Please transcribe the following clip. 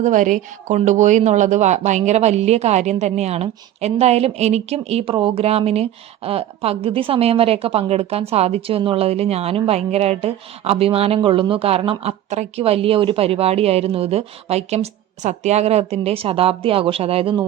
വരെ കൊണ്ടുപോയി എന്നുള്ളത് ഭയങ്കര വലിയ കാര്യം തന്നെയാണ്. എന്തായാലും എനിക്കും ഈ പ്രോഗ്രാമിന് പകുതി സമയം വരെയൊക്കെ പങ്കെടുക്കാൻ സാധിച്ചു എന്നുള്ളതിൽ ഞാനും ഭയങ്കരമായിട്ട് അഭിമാനം കൊള്ളുന്നു. കാരണം അത്രയ്ക്ക് വലിയ ഒരു പരിപാടിയായിരുന്നു ഇത്. വൈക്കം സത്യാഗ്രഹത്തിന്റെ ശതാബ്ദി ആഘോഷം, അതായത്.